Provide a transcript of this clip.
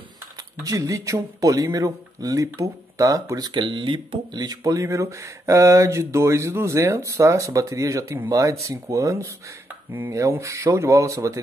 De lítio polímero lipo, tá? Por isso que é lipo, lítio polímero, de 2.200, tá? Essa bateria já tem mais de 5 anos, é um show de bola essa bateria.